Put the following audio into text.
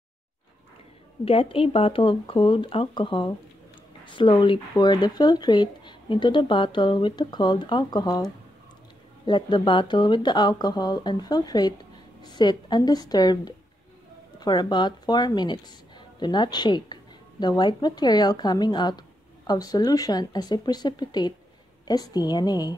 Get a bottle of cold alcohol. Slowly pour the filtrate into the bottle with the cold alcohol. Let the bottle with the alcohol and filtrate sit undisturbed for about 4 minutes. Do not shake. The white material coming out of solution as a precipitate is DNA.